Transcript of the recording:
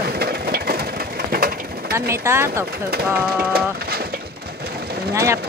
Ta mẹ ta tộc khởi có nhà.